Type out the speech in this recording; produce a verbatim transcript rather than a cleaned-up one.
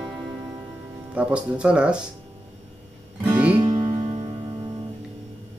Tapos dun sa last, D,